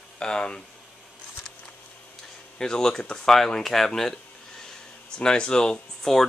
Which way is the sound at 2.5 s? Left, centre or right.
Centre.